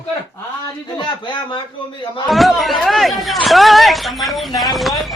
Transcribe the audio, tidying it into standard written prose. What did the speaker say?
હા, લીધું. અલ્યા ભાઈ, આ માટલું અમે અમારું તમારું ના હોય.